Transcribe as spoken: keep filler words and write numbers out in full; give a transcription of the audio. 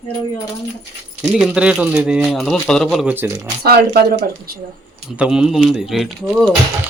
ఇరవై ఆరు అంట. ఎందుకు ఇంత రేట్ ఉంది ఇది? అంతకుముందు పది రూపాయలకి వచ్చేది కదా. సాల్ట్ పది రూపాయలకి వచ్చేదా? అంతకుముందు ఉంది రేటు. ఓ.